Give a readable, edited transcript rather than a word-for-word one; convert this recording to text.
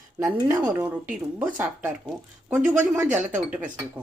நல்லா வரும் ரொட்டி, ரொம்ப சாஃப்டாக இருக்கும். கொஞ்சம் கொஞ்சமாக ஜலத்தை விட்டு பிசைஞ்சுக்கோங்க.